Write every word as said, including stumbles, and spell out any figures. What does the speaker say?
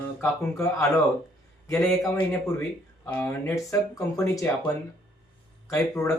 काकूंक आलो आहोत. गेल्या एका महिन्यापूर्वी नेटसर्फ कंपनीचे आपण काही प्रोडक्ट.